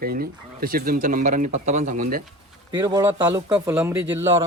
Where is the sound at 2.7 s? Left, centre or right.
Centre.